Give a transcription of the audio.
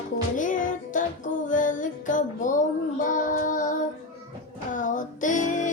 Літаку велика бомба, а от.